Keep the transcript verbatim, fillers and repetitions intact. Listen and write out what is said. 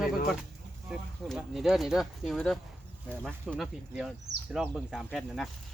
เบิ่งก่อน นี่เด้อนี่เด้อนี่ไว้เด้อเออมาช่วงนั้นพี่เดี๋ยวจะลองเบิ่งสามแผ่นนะนะ